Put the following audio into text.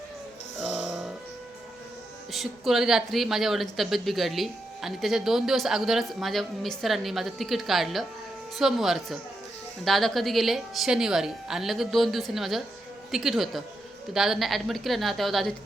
शुक्रवारी रात्री माझ्या वडिलांची तब्येत बिघडली आणि त्याच्या 2 दिवस अगोदरच माझ्या मिस्टरांनी माझं तिकीट काढलं सोमवारचं. दादा कधी गेले? शनिवारी. आणि लगेच 2 दिवसांनी माझं तिकीट होतं. तर दादांना ॲडमिट केलं ना, तेव्हा दादा.